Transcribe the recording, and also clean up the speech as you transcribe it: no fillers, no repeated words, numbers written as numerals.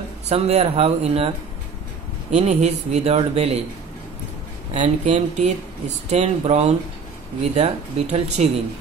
Somewhere how in his withered belly, and came teeth stained brown with a betel chewing.